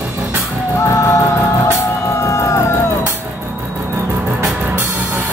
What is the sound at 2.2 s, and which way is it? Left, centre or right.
Music, left.